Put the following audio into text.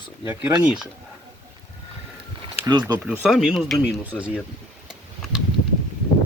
Як і раніше. Плюс до плюса, мінус до мінуса з'єднуємо.